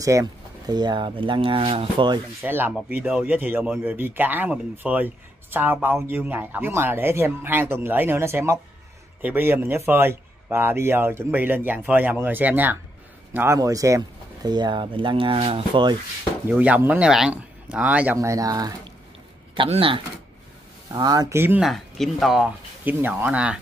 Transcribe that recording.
Xem thì mình đang phơi, mình sẽ làm một video giới thiệu cho mọi người vi cá mà mình phơi sau bao nhiêu ngày ẩm. Nếu mà để thêm 2 tuần lễ nữa nó sẽ mốc. Thì bây giờ mình sẽ phơi và bây giờ chuẩn bị lên dàn phơi nha mọi người xem nha. Đó mọi người xem thì mình đang phơi nhiều dòng lắm nha bạn. Đó, dòng này là cánh nè, đó, kiếm nè, kiếm to, kiếm nhỏ nè.